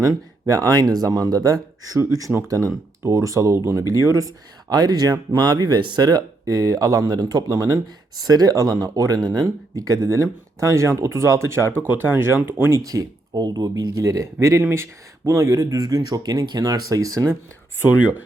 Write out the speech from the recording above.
Ve aynı zamanda da şu 3 noktanın doğrusal olduğunu biliyoruz. Ayrıca mavi ve sarı alanların toplamının sarı alana oranının, dikkat edelim, tanjant 36 çarpı kotanjant 12 olduğu bilgileri verilmiş. Buna göre düzgün çokgenin kenar sayısını soruyor.